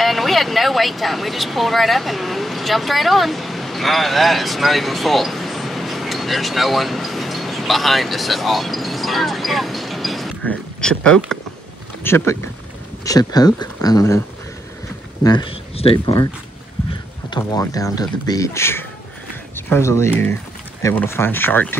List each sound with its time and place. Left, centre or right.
0.0 s speech: centre
15.2 s speech: centre
17.3 s speech: centre